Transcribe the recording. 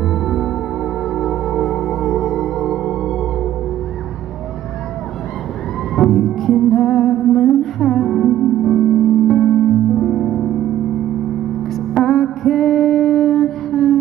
You can have Manhattan, 'cause I can't have.